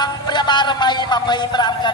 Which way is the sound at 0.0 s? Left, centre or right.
Centre.